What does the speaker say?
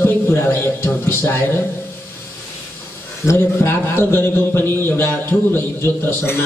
सबै कुरालाई एक ठाउँ पिसाएर मैले प्राप्त गरेको पनि एउटा ठुलो इज्जत र सम्मान।